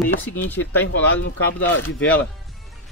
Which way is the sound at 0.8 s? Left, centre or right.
Left.